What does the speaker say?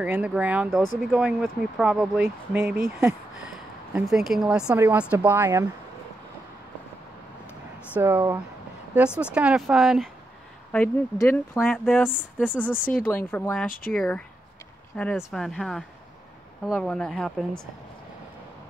In the ground. Those will be going with me probably, maybe. I'm thinking unless somebody wants to buy them. So this was kind of fun. I didn't plant this. This is a seedling from last year. That is fun, huh? I love when that happens.